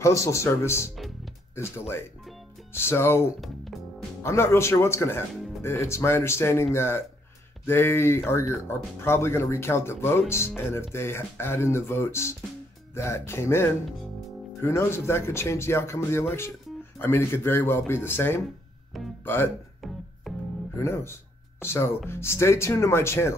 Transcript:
Postal Service is delayed. So I'm not real sure what's going to happen. It's my understanding that they are probably going to recount the votes, and if they add in the votes that came in, who knows if that could change the outcome of the election. I mean, it could very well be the same, but who knows? So stay tuned to my channel.